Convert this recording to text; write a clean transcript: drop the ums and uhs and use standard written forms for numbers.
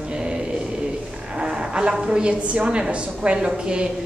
alla proiezione verso quello che